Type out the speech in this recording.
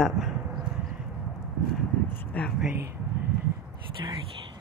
Up. It's about ready to start again.